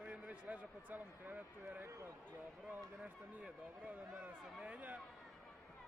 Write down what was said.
Vidim da već leža po celom krevetu, je rekao, dobro, ovde nešto nije dobro, ovde mora da se menja.